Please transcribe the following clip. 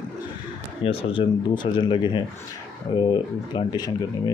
या सर्जन, दो सर्जन लगे हैं प्लांटेशन करने में।